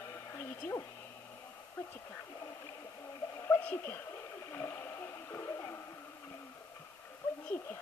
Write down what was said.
What are you doing? What you got? What you got? What you got?